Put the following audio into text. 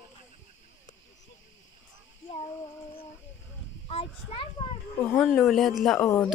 Ağaçlar var. وهون الولاد لقوا.